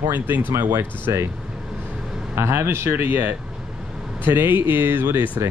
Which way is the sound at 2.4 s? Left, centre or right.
Right.